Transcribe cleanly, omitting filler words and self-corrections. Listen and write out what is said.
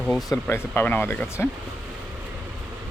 Wholesale প্রাইসে পাবেন আমাদের কাছে।